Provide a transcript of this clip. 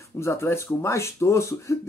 Um dos atletas que eu mais torço.